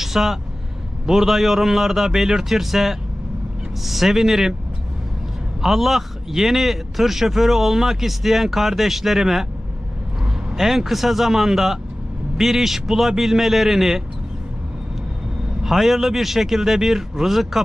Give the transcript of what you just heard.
Burada yorumlarda belirtirse sevinirim. Allah yeni tır şoförü olmak isteyen kardeşlerime en kısa zamanda bir iş bulabilmelerini, hayırlı bir şekilde bir rızık.